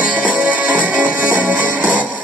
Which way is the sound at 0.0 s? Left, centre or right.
Right.